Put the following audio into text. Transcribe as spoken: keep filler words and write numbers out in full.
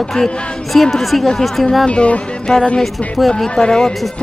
Que siempre siga gestionando para nuestro pueblo y para otros.